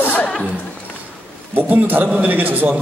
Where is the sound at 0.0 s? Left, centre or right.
Left.